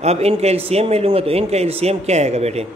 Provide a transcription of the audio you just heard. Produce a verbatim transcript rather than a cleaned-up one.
अब इनका L C M में लूँगा तो इनका L C M क्या आएगा बेटे?